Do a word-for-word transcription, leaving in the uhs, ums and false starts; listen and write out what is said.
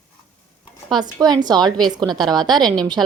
పసుపు and salt వేసుకున్న తర్వాత రెండు నిమిషాల.